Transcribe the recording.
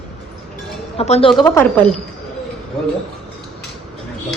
आपण दोघं पण पर्पल. हो.